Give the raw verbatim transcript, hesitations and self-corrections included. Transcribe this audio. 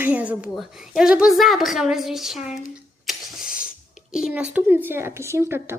Я забула. Я вже по запахам розлічаю. І наступне — це апельсинка.